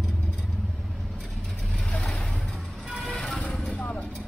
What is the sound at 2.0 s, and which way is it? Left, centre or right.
Vehicle, centre.